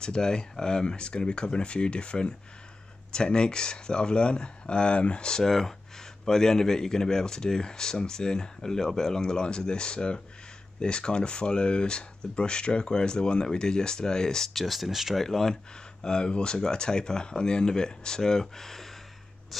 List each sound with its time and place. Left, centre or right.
0.0 s speech: centre
14.5 s speech: centre
15.1 s speech: centre
16.0 s speech: left